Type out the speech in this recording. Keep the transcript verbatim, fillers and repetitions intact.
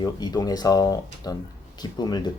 이동해서 어떤 기쁨을